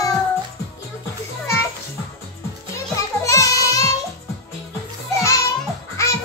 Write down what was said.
You can touch, you can play, you can say I'm.